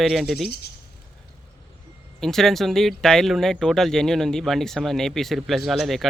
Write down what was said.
Variant ఇది. Insurance ఉంది, టైర్లు ఉన్నాయి, టోటల్ జెన్యున్ ఉంది. బండికి సంబంధించిన ఏ పీస్ రిప్లేస్ కాలేదు ఎక్కడ.